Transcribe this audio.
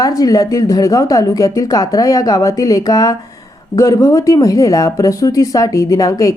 जिल्ह्यातील धडगाव तालुक्यातील कात्रा या गावातील एका गर्भवती महिलेला प्रसूतीसाठी दिनांक.